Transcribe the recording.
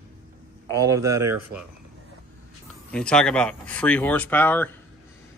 All of that airflow. When you talk about free horsepower,